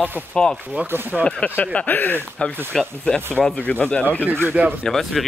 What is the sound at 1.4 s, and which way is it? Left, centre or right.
Speech, left.